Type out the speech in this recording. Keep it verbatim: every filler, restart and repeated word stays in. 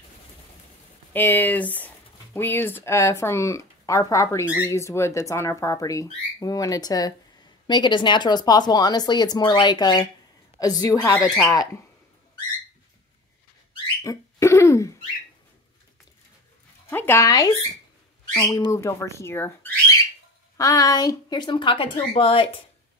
is we used uh, from our property. We used wood that's on our property. We wanted to make it as natural as possible. Honestly, it's more like a, a zoo habitat. Hi, guys. Oh, we moved over here. Hi, here's some cockatiel butt.